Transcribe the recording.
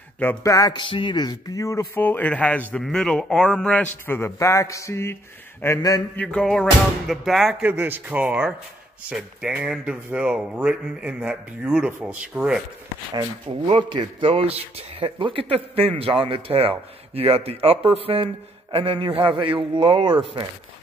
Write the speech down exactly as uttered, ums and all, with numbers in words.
The back seat is beautiful. It has the middle armrest for the back seat. And then you go around the back of this car, Sedan DeVille written in that beautiful script. And look at those, look at the fins on the tail. You got the upper fin, and then you have a lower fin.